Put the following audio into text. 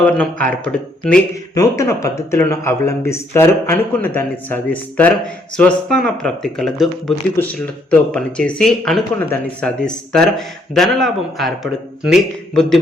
వాతావరణం ఏర్పడుతుంది. నూతన పద్ధతులను అవలంబిస్తారు. అనుకున్న దాన్ని సాధిస్తారు. స్వస్థాన ప్రాప్తి కలదు. బుద్ధి కుశలతో పనిచేసి అనుకున్న దాన్ని సాధిస్తారు. ధనలాభం ఏర్పడుతుంది. బుద్ధి.